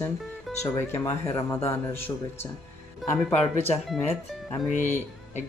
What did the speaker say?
সবাইকে মাহে রমাদানের শুভেচ্ছা। আমি পারভেজ আহমেদ, আমি।